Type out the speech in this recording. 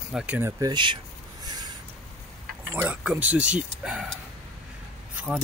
Ma canne à pêche. Voilà, comme ceci. Frein.